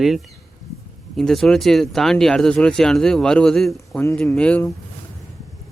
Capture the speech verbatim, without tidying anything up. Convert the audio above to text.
இந்த சுழற்சியை தாண்டி அடுத்த சுழற்சியானது வருவது கொஞ்சம் மேலும்.